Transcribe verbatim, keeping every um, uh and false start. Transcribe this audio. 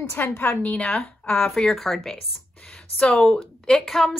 ten pound Neenah uh, for your card base. So it comes